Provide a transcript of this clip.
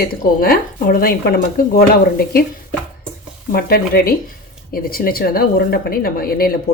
சேர்த்துக்கோங்க. அவ்வளோதான். இப்போ நமக்கு கோலா உருண்டைக்கு மட்டன் ரெடி. இது சின்ன சின்னதாக உருண்டை பண்ணி நம்ம எண்ணெயில் போட்டு.